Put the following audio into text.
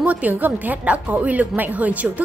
Một tiếng gầm thét đã có uy lực mạnh hơn chiêu thức.